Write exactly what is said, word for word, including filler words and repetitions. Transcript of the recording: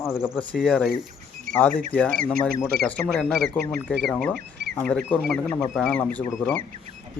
அதுக்கப்புறம் சிஆர்ஐ, ஆதித்யா, இந்த மாதிரி மூட்டை கஸ்டமர் என்ன ரெக்குவயர்மெண்ட் கேட்குறாங்களோ அந்த ரெக்குவயர்மெண்ட்டுக்கு நம்ம பேனல் அமைச்சு கொடுக்குறோம்.